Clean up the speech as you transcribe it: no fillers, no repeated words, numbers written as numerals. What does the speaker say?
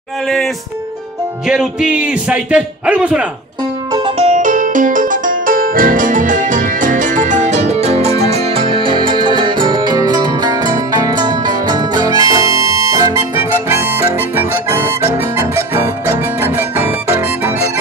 Morales, Yerutí Saite. ¡Algo suena!